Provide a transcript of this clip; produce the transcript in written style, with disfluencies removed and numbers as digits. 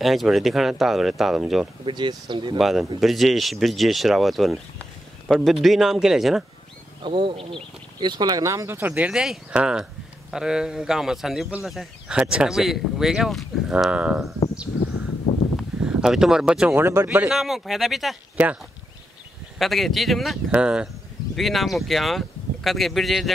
ऐंच बटे दिखाना ताल बटे ताल जो। ब्रजेश संदीप। बाद में ब्रजेश रावत वन। पर दुई नाम के लिए है ना? अब वो स्कूल का नाम तो थोड़ा देर दे। हाँ। और गांव में संदीप बोलता है। अच्छा, अच्छा। वे क्या वो? हाँ। अभी तुम्हारे बच्चों को बड़े, बड़े नामों का फायदा भी था। क्या? कत के चीज में ना? हाँ। दुई नामों के, हाँ, कत के ब्रजेश।